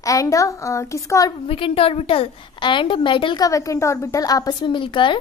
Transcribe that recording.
And किसका vacant orbital and metal का vacant orbital आपस में मिलकर।